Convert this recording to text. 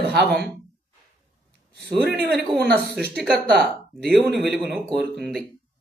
భావం సూర్యుని వెనుక ఉన్న సృష్టికర్త దేవుని వెలుగును కోరుతుంది.